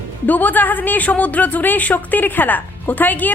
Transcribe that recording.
ডুবোজাহাজ নিয়ে সমুদ্র জুড়ে শক্তির খেলা, কোথায় গিয়ে?